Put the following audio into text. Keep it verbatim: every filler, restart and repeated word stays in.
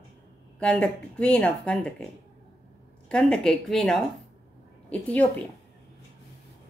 Kanda, queen of Kandake, Kandake, queen of Ethiopia.